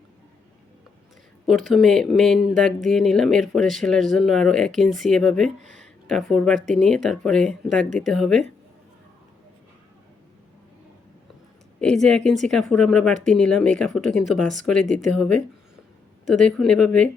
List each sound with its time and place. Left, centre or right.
1.5 s speech: centre
11.8 s speech: centre
14.8 s speech: right
15.1 s speech: centre